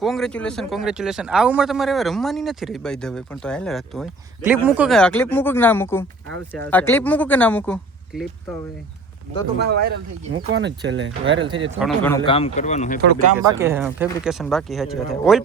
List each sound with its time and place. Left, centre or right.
0.0 s a man's voice: centre
9.6 s speech: right
11.4 s speech: centre
11.8 s a man's voice: centre
12.1 s speech: left
13.4 s a man's voice: centre